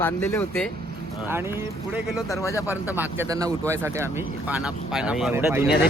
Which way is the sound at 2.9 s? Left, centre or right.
Centre.